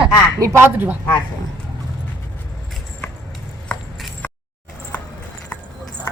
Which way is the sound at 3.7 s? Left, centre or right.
Centre.